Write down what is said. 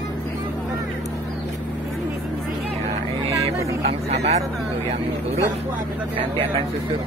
Ya, ini penumpang sabar untuk yang turun nanti akan susut.